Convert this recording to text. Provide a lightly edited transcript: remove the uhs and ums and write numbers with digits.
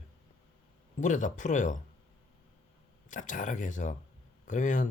물에다 풀어요. 짭짤하게 해서. 그러면.